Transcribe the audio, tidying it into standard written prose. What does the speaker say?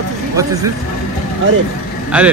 What is it? Aref. Aref.